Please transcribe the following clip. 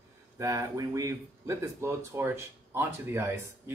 That when we lit this blowtorch onto the ice, you